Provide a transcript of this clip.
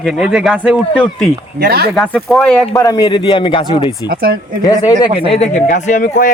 এই যে গাছে উঠতে উঠতি, এই যে গাছে কয় একবার আমি এরে দিয়ে আমি গাছে উঠেছি। আচ্ছা, ঠিক আছে, এই দেখেন, এই দেখেন গাছে আমি কয়।